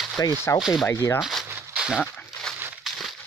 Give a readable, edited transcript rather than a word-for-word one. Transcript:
Cây 6 cây 7 gì đó. Đó.